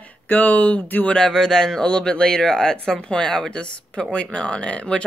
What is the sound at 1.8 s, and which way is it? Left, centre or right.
Speech, left.